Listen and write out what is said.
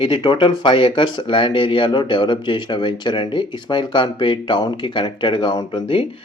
ఇది total 5 acres land ఏరియాలో develop చేసిన వెంచర్ అండి. ఇస్మాయిల్ ఖాన్ పేట్ టౌన్కి కనెక్టెడ్గా ఉంటుంది.